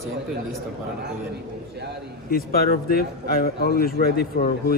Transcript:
Siento y listo para lo que viene. It's part of this. I'm always ready for who.